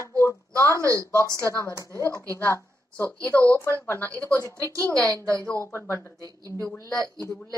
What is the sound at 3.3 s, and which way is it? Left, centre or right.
Speech, left.